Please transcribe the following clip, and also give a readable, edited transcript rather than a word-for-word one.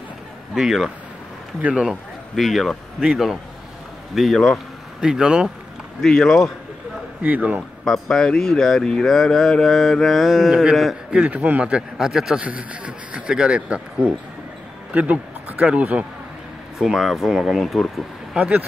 Diglielo. Diglielo. Diglielo. Diglielo. Diglielo. Diglielo. Diglielo. Diglielo. Paparirarirarirara. Che ti fuma a terza sigaretta? Cu? Chiddu carusu. Fuma, fuma comu un turcu. A terza.